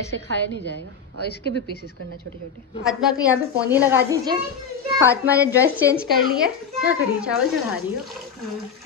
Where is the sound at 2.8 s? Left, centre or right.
Centre.